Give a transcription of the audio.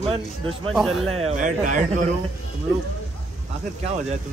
दुश्मन जल रहे हैं। मैं डाइट करूं, तुम लोग आखिर क्या हो जाए तुम।